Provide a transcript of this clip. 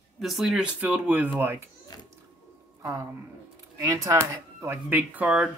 This leader is filled with like anti like big card.